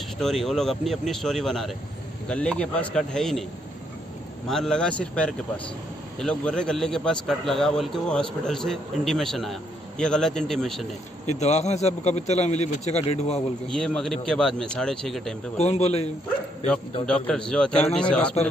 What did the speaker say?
Story, वो लोग अपनी अपनी स्टोरी बना रहे। गले के पास कट है ही नहीं, मार लगा सिर्फ पैर के पास। ये लोग बोल रहे गले के पास कट लगा बोल के वो हॉस्पिटल से इंटीमेशन आया, ये गलत इंटीमेशन है। ये दवाखाने से आपको कब इत्तला मिली बच्चे का डेड हुआ बोल के? ये मगरिब के बाद में 6:30 के टाइम पे। कौन बोले? डॉक्टर जो अथॉरिटी से।